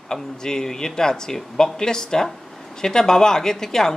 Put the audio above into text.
যে ইয়েটা আছে, বকলেসটা, সেটা বাবা আগে থেকে।